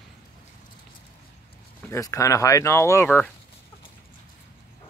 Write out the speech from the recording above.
Just kind of hiding all over.